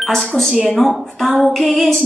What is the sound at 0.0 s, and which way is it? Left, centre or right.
A woman's voice, centre.